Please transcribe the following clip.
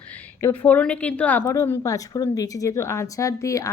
এবার ফোড়নে কিন্তু আবারও আমি পাঁচ ফোড়ন দিয়েছি, যেহেতু আচার দিয়ে।